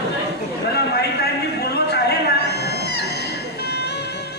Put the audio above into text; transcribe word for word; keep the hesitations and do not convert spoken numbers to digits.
मला माहित आहे, मी बोलत आहे ना.